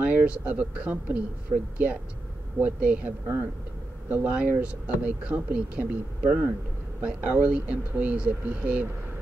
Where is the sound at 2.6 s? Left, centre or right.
Right.